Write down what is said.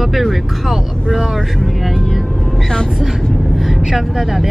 被 recall 了，不知道是什么原因。上次他打电。